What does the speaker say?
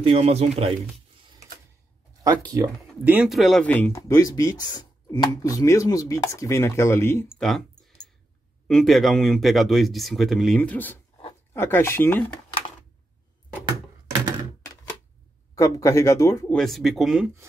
Tem o Amazon Prime. Aqui, ó. Dentro ela vem dois bits, os mesmos bits que vem naquela ali, tá? Um PH1 e um PH2 de 50 milímetros. A caixinha. Cabo carregador, USB comum.